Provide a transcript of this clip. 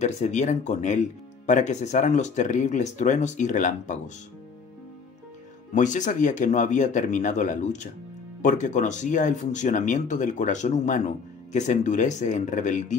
Intercedieran con él para que cesaran los terribles truenos y relámpagos. Moisés sabía que no había terminado la lucha, porque conocía el funcionamiento del corazón humano que se endurece en rebeldía.